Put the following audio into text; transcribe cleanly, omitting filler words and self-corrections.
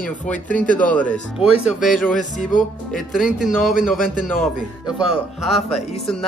Foi 30 dólares. Depois eu vejo o recibo, é 39,99. Eu falo: "Rafa, isso